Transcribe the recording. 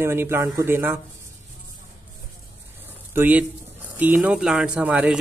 Money plant को देना। तो ये तीनों प्लांट्स हमारे।